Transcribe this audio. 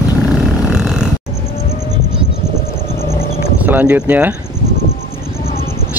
Selanjutnya.